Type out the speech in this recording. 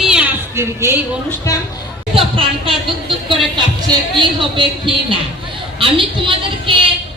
আজকের এই অনুষ্ঠান তো প্রাণটা দুক দুক করে কাঁপছে, কি হবে কি না। আমি তোমাদেরকে।